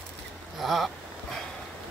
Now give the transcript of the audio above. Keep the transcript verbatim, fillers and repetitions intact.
あ。